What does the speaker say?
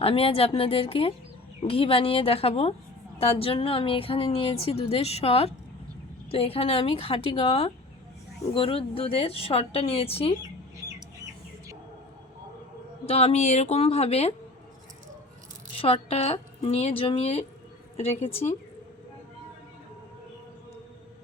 আমি আজ আপনাদেরকে ঘি বানিয়ে দেখাবো। তার জন্য আমি এখানে নিয়েছি দুধের সর। তো এখানে আমি খাঁটি গাওয়া গরুর দুধের সরটা নিয়েছি। তো আমি এরকমভাবে সরটা নিয়ে জমিয়ে রেখেছি।